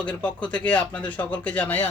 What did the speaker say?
পক্ষ থেকে আপনাদের সকলকে জানাই।